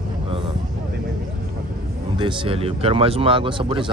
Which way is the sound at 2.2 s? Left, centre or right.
Centre.